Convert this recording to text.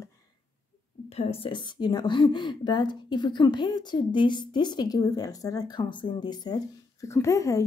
purses, you know. But if we compare to this figure with Elsa that comes in this set, if we compare her,